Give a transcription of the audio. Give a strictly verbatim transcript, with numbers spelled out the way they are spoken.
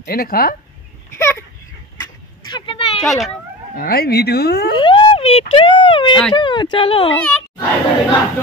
এনে খা। চলো। আয় মিঠু। মিঠু মিঠু চলো।